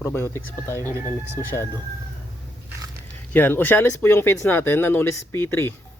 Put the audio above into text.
Probiotics pa tayong hindi na-mix masyado. Yan, Ocealis po yung feeds natin, Nanolis P3.